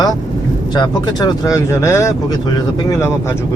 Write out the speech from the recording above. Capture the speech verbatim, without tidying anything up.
자, 포켓차로 들어가기 전에 고개 돌려서 백미러 한번 봐주고요.